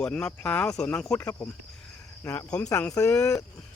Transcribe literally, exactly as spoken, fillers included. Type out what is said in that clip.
วนมะพร้าวสวนมังคุดครับผม นะผมสั่งซื้อ